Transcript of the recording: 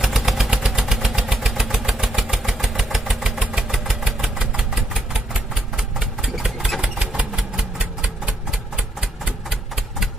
(no speech)